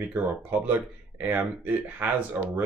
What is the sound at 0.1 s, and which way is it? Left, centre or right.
Speech, right.